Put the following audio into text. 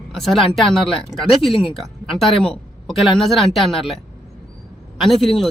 సరే అంటే అన్నారులే, ఇంకా అదే ఫీలింగ్. ఇంకా అంటారేమో, ఒకవేళ అన్నా సరే అంటే అన్నారులే అనే ఫీలింగ్లో.